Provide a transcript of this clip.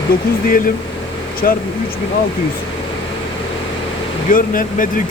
9 diyelim çarpı 3600 görünen metreküp.